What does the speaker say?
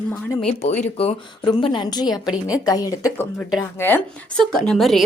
மானமே போயிருக்கும், ரொம்ப நன்றி அப்படின்னு கையெடுத்து கும்பிடுறாங்க. ஸோ நம்ம.